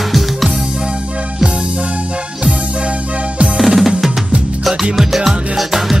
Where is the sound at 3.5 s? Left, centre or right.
Centre.